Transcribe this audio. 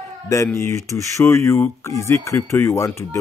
Then you to show you is it crypto you want to.